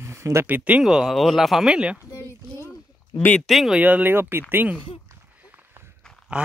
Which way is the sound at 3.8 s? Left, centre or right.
Right.